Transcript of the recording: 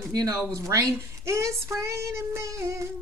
You know, it was rain. It's raining men.